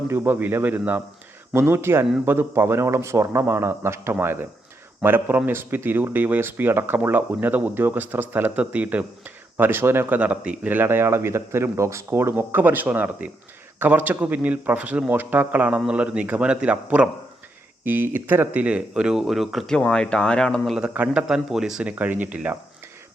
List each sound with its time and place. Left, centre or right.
0.1 s a man's voice: right
10.2 s speech: centre
17.8 s speech: right; by 19.7 s centre
19.7 s speech: centre
20.9 s speech: centre
21.9 s speech: right